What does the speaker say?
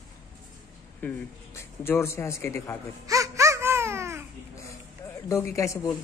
जोर से हंस के दिखा फिर। डॉगी कैसे बोल?